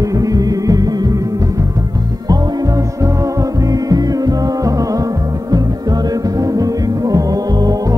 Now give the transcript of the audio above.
Oj, naša divna Srpska Republiko.